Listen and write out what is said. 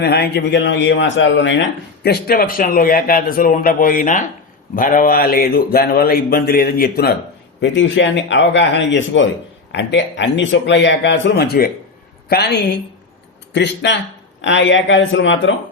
మినహాయించి మిగిలిన ఏ మాసాల్లోనైనా కృష్ణపక్షంలో ఏకాదశులు ఉండపోయినా పర్వాలేదు, దానివల్ల ఇబ్బంది లేదని చెప్తున్నారు. ప్రతి విషయాన్ని అవగాహన చేసుకోవాలి. అంటే అన్ని శుక్ల ఏకాదశులు మంచివే, కానీ కృష్ణ ఏకాదశులు మాత్రం.